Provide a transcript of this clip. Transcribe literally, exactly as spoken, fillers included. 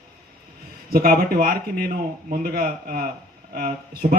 So కాబట్టి వారికి నేను ముందుగా ఆ, ఆ, శుభ.